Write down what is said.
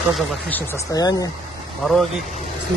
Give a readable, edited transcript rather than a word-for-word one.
Тоже в отличном состоянии. Пороги.